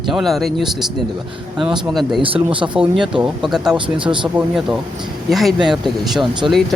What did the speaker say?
Wala rin, useless din, di ba? Ano mas maganda, install mo sa phone nyo to, pagkatapos mo install sa phone nyo to, i-hide mo yung application. So later,